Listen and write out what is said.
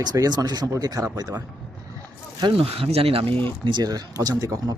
Experience মানুষের সম্পর্কে খারাপ হয়তো বা। কারণ আমি জানি না, আমি নিজের অজান্তে কখনো।